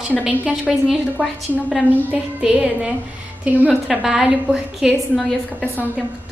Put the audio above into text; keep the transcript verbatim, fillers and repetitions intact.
Ainda bem que tem as coisinhas do quartinho pra me entreter, né? Tem o meu trabalho, porque senão eu ia ficar pensando o tempo